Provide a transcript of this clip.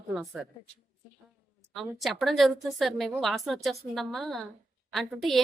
Sir. అవును, చెప్పడం జరుగుతుంది సార్. మేము వాసన వచ్చేస్తుందమ్మా అంటుంటే.